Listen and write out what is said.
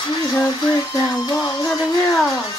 We have brick down wall, nothing else.